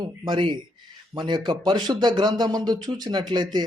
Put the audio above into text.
మరి మన యొక్క పరిశుద్ధ గ్రంథమందు చూచినట్లయితే.